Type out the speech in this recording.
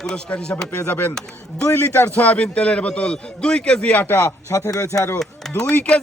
পুরস্কার হিসাবে পেয়ে যাবেন 2 লিটার সয়াবিন তেলের বোতল, 2 কেজি আটা, সাথে রয়েছে আরো 2 কেজি।